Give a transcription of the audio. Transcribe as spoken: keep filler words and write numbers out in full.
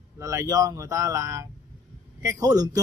Là là do người ta là cái khối lượng cơ.